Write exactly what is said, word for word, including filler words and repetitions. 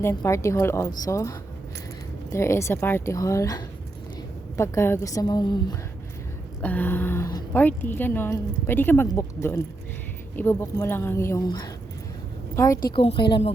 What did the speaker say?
Then party hall also. There is a party hall. Pagka gusto mong uh, party, ganon, pwede ka mag-book doon. Ibobook mo lang ang yung party kung kailan mo.